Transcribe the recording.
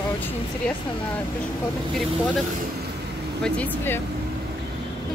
Очень интересно, на пешеходных переходах водители.